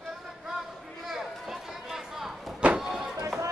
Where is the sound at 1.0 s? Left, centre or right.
Centre.